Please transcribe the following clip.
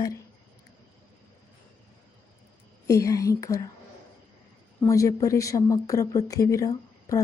ଏହା ହିଁ କର। ମୁଁ ଯେପରି ସମଗ୍ର ପୃଥିବୀର।